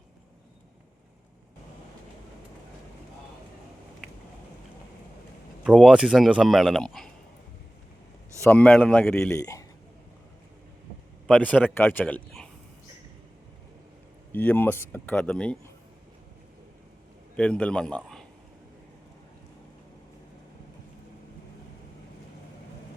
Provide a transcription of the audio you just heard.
പ്രവാസി സംഘ സമ്മേളനം, സമ്മേളന നഗരിയിലെ പരിസര കാഴ്ചകൾ. EMS academy, Perinthalmanna.